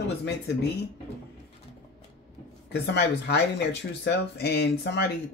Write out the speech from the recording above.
Was meant to be. Because somebody was hiding their true self and somebody